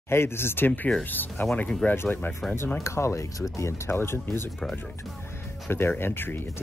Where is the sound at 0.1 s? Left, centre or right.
Left.